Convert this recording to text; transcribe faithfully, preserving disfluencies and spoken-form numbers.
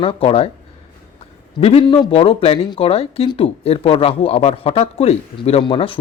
করায়, বিভিন্ন বড় প্ল্যানিং করায়, কিন্তু এরপর রাহু আবার হঠাৎ করেই বিড়ম্বনা।